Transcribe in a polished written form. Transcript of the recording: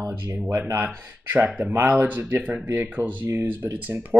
and whatnot, track the mileage that different vehicles use, but it's important.